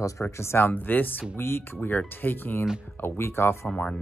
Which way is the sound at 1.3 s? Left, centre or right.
Left.